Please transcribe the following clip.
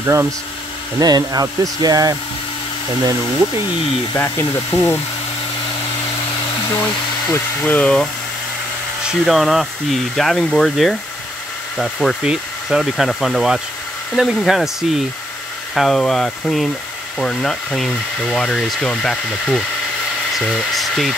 Drums, and then out this guy, and then whoopee back into the pool joint, which will shoot on off the diving board there about 4 feet. So that'll be kind of fun to watch. And then we can kind of see how clean or not clean the water is going back to the pool. So stay